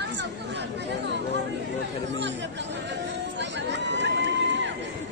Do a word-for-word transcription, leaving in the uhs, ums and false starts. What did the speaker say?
Academy.